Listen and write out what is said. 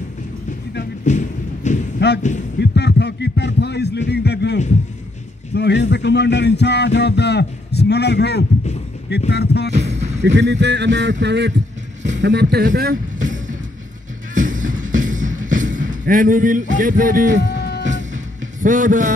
Kitartho is leading the group. So he is the commander in charge of the smaller group. Kitartho. এইখিনিতে আমাৰ parade সমাপ্ত হ'ব। And we will get ready for the